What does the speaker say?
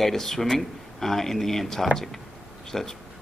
Swimming in the Antarctic. So that's